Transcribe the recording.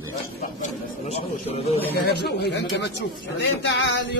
انت ما تشوف. انت.